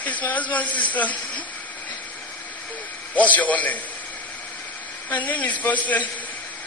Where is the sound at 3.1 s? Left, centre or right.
Centre.